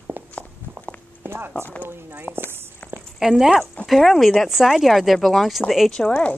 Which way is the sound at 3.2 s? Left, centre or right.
Centre.